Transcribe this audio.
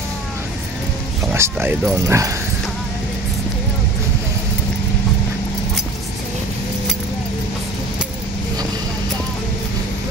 Pangas tayo doon.